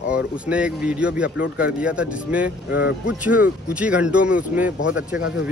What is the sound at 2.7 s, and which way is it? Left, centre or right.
Speech, left.